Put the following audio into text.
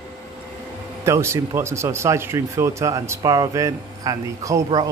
Dosing pots and so on, side stream filter and spiral vent, and the Cobra